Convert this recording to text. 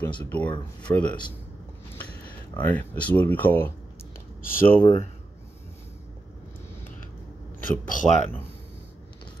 Opens the door for this. All right, this is what we call silver to platinum.